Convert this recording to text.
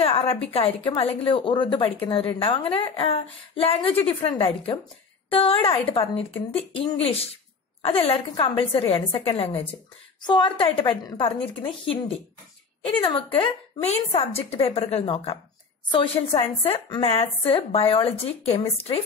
Arabic ആയിരിക്കും, അല്ലെങ്കിൽ ഉറുദു പഠിക്കുന്നവരുണ്ടാവും. അങ്ങനെ ലാംഗ്വേജ് ഡിഫറെന്റ് ആയിരിക്കും. തേർഡ് ആയിട്ട് പറഞ്ഞിരിക്കുന്നത് ഇംഗ്ലീഷ്, അതെല്ലാവർക്കും കമ്പൽസറി ആണ്, second language. Fourth ആയിട്ട് പറഞ്ഞിരിക്കുന്നത് ഹിന്ദി. ഇനി നമുക്ക് മെയിൻ സബ്ജക്ട് പേപ്പറുകൾ നോക്കാം. Social science, maths, biology, chemistry,